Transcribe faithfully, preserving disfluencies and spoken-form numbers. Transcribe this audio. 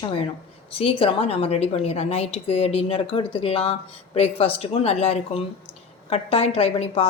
வேணும். சீக்கிரமாக நம்ம ரெடி பண்ணிடலாம். நைட்டுக்கு டின்னருக்கும் எடுத்துக்கலாம், பிரேக்ஃபாஸ்ட்டுக்கும் நல்லா இருக்கும். கட்டாயம் ட்ரை பண்ணி பா.